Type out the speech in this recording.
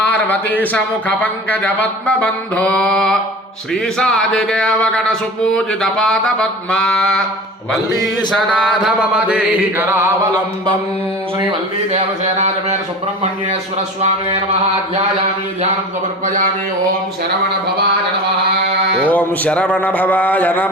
పార్వతీశముఖ పంకజ పద్మబంధో శ్రీసాదిదేవగణ సుపూజిత పాద పద్మ వల్లీశనాథ మమ దేహి కరావలంబం. శ్రీ వల్లీ దేవసేనాజమేన సుబ్రహ్మణ్యేశ్వర స్వామినే నమః. ధ్యాయామి, ధ్యానం సమర్పయామి. ఓం శరవణ భవాయ నమః. ఓం శరవణ భవాయ.